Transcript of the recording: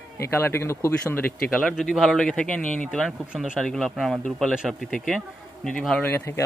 এই কালারটি কিন্তু খুবই সুন্দর একটি কালার। যদি ভালো লেগে থাকে নিয়ে নিতে পারেন। খুব সুন্দর শাড়িগুলো আপনারা আমাদের রূপালয় শপটি থেকে। যদি ভালো লেগে থাকে।